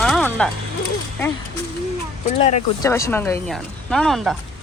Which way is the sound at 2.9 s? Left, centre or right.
Centre.